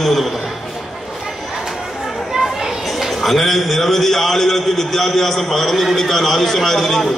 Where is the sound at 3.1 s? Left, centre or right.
Centre.